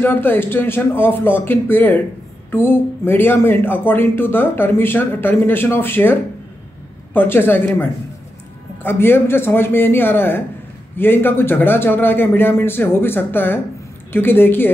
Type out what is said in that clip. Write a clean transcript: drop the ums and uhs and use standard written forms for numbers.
The extension of lock in period to Media Mint according to the termination of share purchase agreement. अब ये मुझे समझ में ये नहीं आ रहा है, ये इनका कुछ झगड़ा चल रहा है क्या मीडिया मिंट से, हो भी सकता है, क्योंकि देखिए।